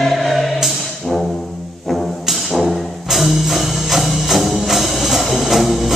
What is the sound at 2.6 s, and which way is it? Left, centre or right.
Music, centre.